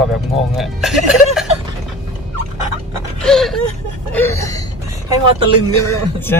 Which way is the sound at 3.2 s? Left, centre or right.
Centre.